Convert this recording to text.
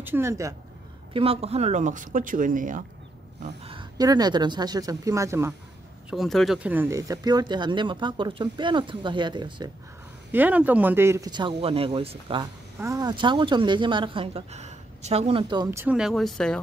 쳤는데 비 맞고 하늘로 막 솟구치고 있네요. 이런 애들은 사실상 비 맞으면 조금 덜 좋겠는데 이제 비 올 때 안 되면 밖으로 좀 빼놓던가 해야 되겠어요. 얘는 또 뭔데 이렇게 자구가 내고 있을까? 아, 자구 좀 내지 마라 하니까 자구는 또 엄청 내고 있어요.